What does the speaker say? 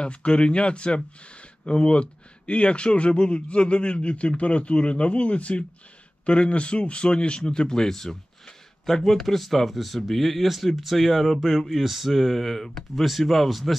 Вкоріняться. От. І якщо вже будуть задовільні температури на вулиці, перенесу в сонячну теплицю. Так от, представте собі, якщо б це я робив висівав з